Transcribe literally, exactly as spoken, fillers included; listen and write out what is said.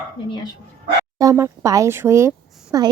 নিয়ে আসো। আমার পায়েস হয়ে।